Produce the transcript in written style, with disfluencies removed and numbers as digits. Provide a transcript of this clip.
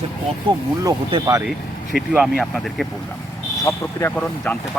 কত মূল্য হতে পারে সেটিও আমি আপনাদেরকে বললাম। সব প্রক্রিয়াকরণ জানতে।